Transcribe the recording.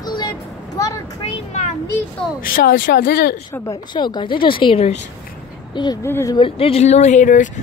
Chocolate buttercream manito. Shut, they just, shut, guys, they're just haters. They're just little haters.